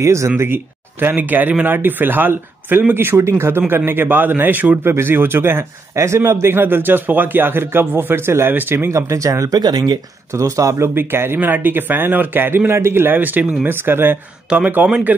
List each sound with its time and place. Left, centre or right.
0.0 s speech: right
0.4 s a man's voice: right
9.6 s speech: right
10.3 s a man's voice: right